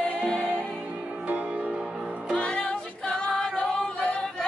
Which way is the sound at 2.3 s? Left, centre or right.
Centre.